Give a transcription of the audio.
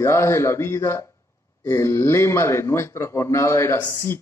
De la vida, el lema de nuestra jornada era: sí.